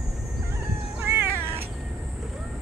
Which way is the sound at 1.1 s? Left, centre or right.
Right.